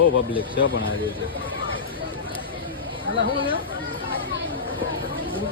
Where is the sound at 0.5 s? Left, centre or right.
Left.